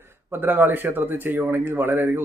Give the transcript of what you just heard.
ഭദ്രകാളി ക്ഷേത്രത്തിൽ ചെയ്യുവാണെങ്കിൽ വളരെയധികം.